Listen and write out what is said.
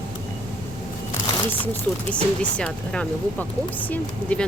880 грамів в упаковці.